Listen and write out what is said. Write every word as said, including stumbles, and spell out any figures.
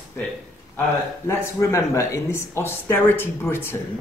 Bit. Uh, let's remember, in this austerity Britain,